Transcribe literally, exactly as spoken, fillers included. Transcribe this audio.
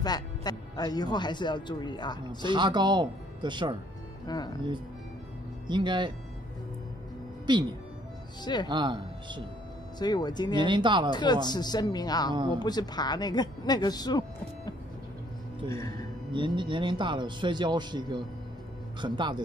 但但呃，以后还是要注意啊。嗯，所以爬高的事儿，嗯，你应该避免。是啊，是。所以我今天年龄大了，特此声明啊，嗯我不是爬那个那个树。对，年年龄大了，摔跤是一个很大的。